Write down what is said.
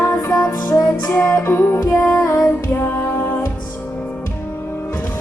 Zawsze Cię uwielbiać.